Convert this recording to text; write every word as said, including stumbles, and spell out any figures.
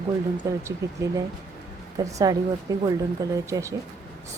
Golden कलरची घेतलेली आहे. तर साडीवरती गोल्डन कलरचे असे.